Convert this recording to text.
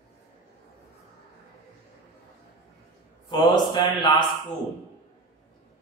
First and last pole.